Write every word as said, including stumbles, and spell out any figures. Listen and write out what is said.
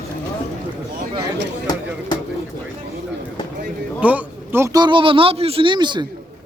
Do- Doktor baba ne yapıyorsun, iyi misin?